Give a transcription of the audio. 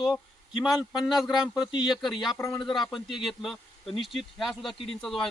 किमान 50 ग्राम प्रति एकर याप्रमाणे जर आपण ते घेतलं तर निश्चित ह्या सुद्धा किडींचा जो आहे.